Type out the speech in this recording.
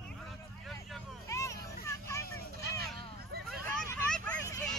Hey, who's on Piper's team?